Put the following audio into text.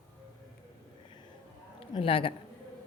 ఇలాగా.